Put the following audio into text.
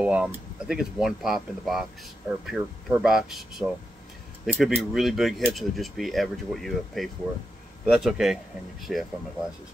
I think it's one pop in the box, or per box. So they could be really big hits, or they just be average of what you pay for. But that's okay. And you can see I found my glasses.